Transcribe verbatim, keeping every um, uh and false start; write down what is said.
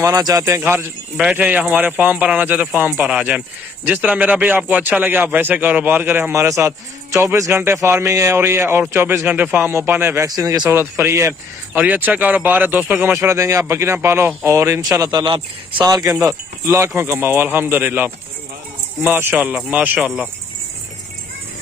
आना चाहते हैं, घर बैठे या हमारे फार्म पर आना चाहते हैं, फार्म पर आ जाएं। जिस तरह मेरा भी आपको अच्छा लगे आप वैसे कारोबार करें हमारे साथ। चौबीस घंटे फार्मिंग है और ये और चौबीस घंटे फार्म ओपन है, वैक्सीन की सहूलत फ्री है और ये अच्छा कारोबार है। दोस्तों को मशवरा देंगे आप बकरियां पालो और इंशाअल्लाह ताला साल के अंदर लाखों कमाओ। अल्हम्दुलिल्लाह, माशाअल्लाह माशाअल्लाह।